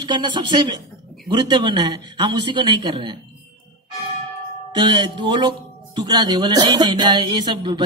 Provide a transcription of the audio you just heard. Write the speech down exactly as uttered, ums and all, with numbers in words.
करना सबसे गुरुत्वपूर्ण है, हम उसी को नहीं कर रहे हैं। तो वो लोग टुकरा दिए, बोले नहीं नहीं नहीं ये सब।